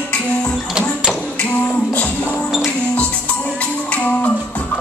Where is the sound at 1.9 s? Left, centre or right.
Left.